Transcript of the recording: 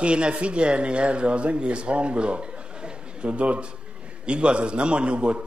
Kéne figyelni erre az egész hangra. Tudod? Igaz, ez nem a nyugodt.